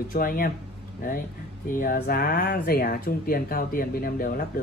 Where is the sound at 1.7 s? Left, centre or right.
Left.